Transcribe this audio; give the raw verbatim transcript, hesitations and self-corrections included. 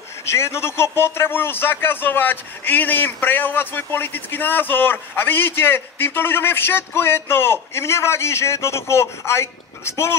Že jednoducho potrebujú zakazovať iným prejavovať svoj politický názor. A vidíte, týmto ľuďom je všetko jedno. Im nevadí, že jednoducho aj spolu